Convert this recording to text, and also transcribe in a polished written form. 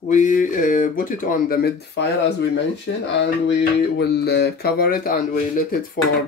We put it on the mid fire as we mentioned, and we will cover it and we let it for